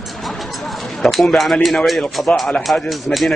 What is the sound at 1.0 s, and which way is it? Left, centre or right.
Speech, centre.